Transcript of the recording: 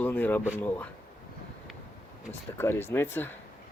Rubber Nova. Ось така різниця.